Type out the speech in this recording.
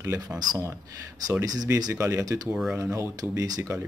left and so on. So this is basically a tutorial on how to basically